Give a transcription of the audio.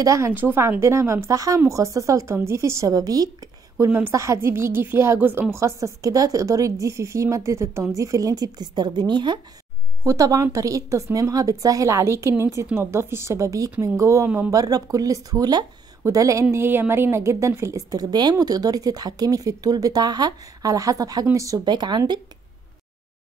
كده هنشوف عندنا ممسحة مخصصة لتنظيف الشبابيك، والممسحة دي بيجي فيها جزء مخصص كده تقدري تضيفي فيه مادة التنظيف اللي انتي بتستخدميها، وطبعا طريقة تصميمها بتسهل عليك ان انتي تنظفي الشبابيك من جوه ومن بره بكل سهولة، وده لأن هي مرنة جدا في الاستخدام وتقدري تتحكمي في الطول بتاعها على حسب حجم الشباك عندك.